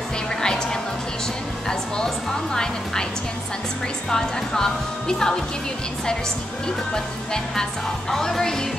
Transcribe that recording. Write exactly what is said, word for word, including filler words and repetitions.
Favorite I T A N location, as well as online at I T A N sun spray spa dot com. We thought we'd give you an insider sneak peek of what the event has to offer. All of our U V